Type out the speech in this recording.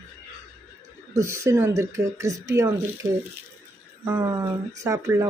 புஸ்ஸுன்னு வந்திருக்கு, கிறிஸ்பியாக வந்திருக்கு. சாப்பிட்லாம்.